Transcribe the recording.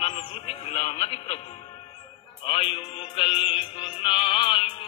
నన్ను చూసి ఇలా అన్నది ప్రభు, ఆయువు గల్గు నాలుగు.